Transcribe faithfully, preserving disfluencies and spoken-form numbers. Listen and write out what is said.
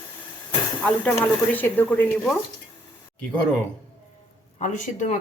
আলুটা ভালো করে সেদ্ধ করে নিব। কি করো? আলু সেদ্ধ।